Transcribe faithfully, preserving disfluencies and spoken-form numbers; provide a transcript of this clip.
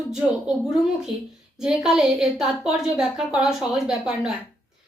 ও গুরুমুখী, যে কালে এর তাৎপর্য ব্যাখ্যা করা সহজ ব্যাপার নয়।